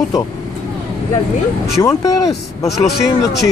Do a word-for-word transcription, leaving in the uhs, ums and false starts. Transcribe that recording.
אותו. בגלל מי? שמעון פרס, ב-שלושים לתשיעי.